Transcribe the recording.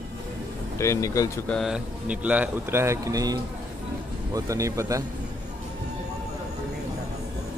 Train निकल चुका है, निकला है, उतरा है कि नहीं वो तो नहीं पता।